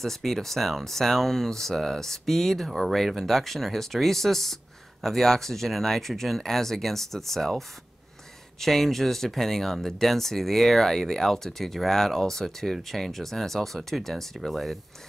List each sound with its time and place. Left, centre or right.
0.0 s speech: centre